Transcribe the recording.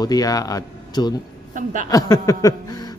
啲啊，阿 Jun。得唔得啊？